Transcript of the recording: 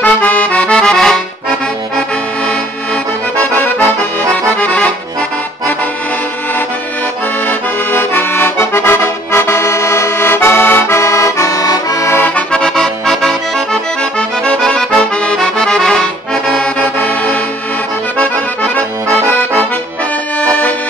(no speech)